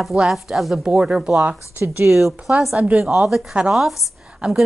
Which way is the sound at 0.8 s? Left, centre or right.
Centre.